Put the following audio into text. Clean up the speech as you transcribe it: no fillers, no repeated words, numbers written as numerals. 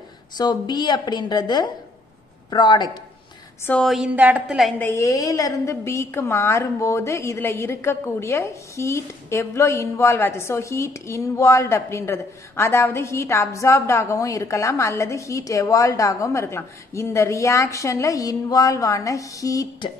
So B அப்படின்றது product. So இந்த இடத்துல இந்த ஏல இருந்து பிக்கு மாறும்போது இதுல இருக்கக்கூடிய ஹீட் எவ்வளோ இன்வால்வ் ஆச்சு? So heat involve அப்படின்றது, அதாவது ஹீட் அப்சார்ப்டாகவும் இருக்கலாம் அல்லது ஹீட் எவால்வ்டாகவும் இருக்கலாம். இந்த ரியாக்ஷன்ல இன்வால்வ் ஆன ஹீட்.